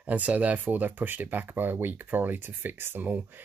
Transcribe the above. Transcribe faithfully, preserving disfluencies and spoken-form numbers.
And so therefore they've pushed it back by a week, probably to fix them all.